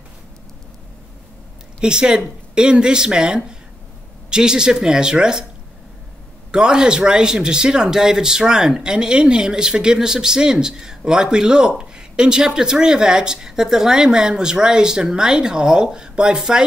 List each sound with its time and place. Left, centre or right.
1.8 s speech: centre
6.5 s speech: centre